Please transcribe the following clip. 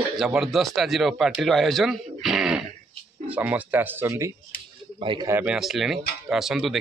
ଜବରଦସ୍ତ ଆଜିର ପାର୍ଟିର ଆୟୋଜନ, ସମସ୍ତେ ଆସିଛନ୍ତି। ଭାଇ ଖାଇବା ପାଇଁ ଆସିଲେଣି, ତ ଆସନ୍ତୁ।